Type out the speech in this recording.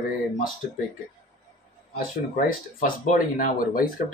Must pick Ashwin Christ. First பவுலிங்னா ஒரு vice captain.